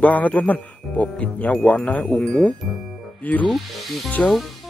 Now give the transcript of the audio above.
Banget teman-teman. Pop itnya warna ungu, biru, hijau,